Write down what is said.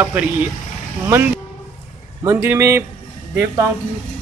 करिए। मंदिर में देवताओं की।